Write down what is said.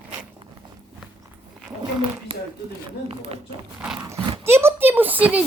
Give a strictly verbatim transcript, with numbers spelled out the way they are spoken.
포켓몬 피자를 뜯으면은 뭐가 있죠? 띠부띠부 시리즈.